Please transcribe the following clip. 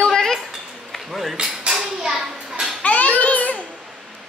Werk? Nee.